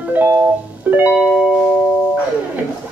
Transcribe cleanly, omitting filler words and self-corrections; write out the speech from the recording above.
(no speech)